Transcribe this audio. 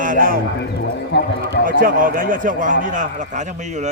แล้ว เอาเชือกออกเดี๋ยวเชือกวางนี่นะหลักฐานยังมีอยู่เลย